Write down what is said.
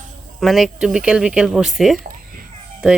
মানে একটু বিকেল বিকেল পড়ছি। তো।